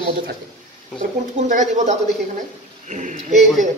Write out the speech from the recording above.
মধ্যে থাকে। তাহলে কোন কোন জায়গায় দিব দাঁত দেখি এখানে, এই যে।